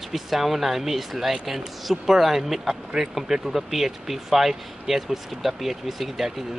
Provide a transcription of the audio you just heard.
PHP 7 I mean is like and super, I mean, upgrade compared to the PHP 5. Yes, we skip the PHP 6, that is.